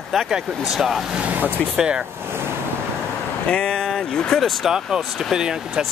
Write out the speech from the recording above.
That guy couldn't stop. Let's be fair. And you could have stopped. Oh, stupidity uncontested.